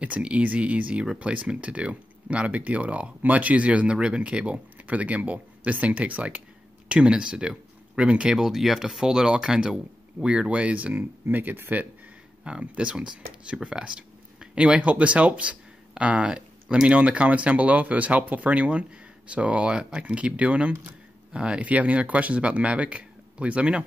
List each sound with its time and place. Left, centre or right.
0.0 s speech: right
6.9 s speech: right
8.3 s speech: centre
10.5 s speech: right
11.0 s speech: right
12.4 s speech: right